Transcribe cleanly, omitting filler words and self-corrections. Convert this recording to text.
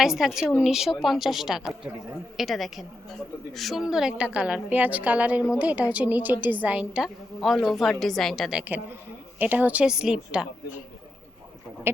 Price থাকছে 1950 টাকা। এটা দেখেন, সুন্দর একটা কালার, পেঁয়াজ কালারের মধ্যে। এটা হচ্ছে নিচের ডিজাইনটা, অল ওভার ডিজাইনটা দেখেন। এটা হচ্ছে স্লিপটা।